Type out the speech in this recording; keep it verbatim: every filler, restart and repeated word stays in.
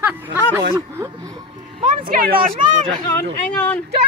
That's fine. Mom's getting on. Mum! Hang on, hang on.